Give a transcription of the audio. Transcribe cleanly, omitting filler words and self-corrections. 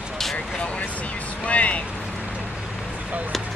Very good. I want to see you swing.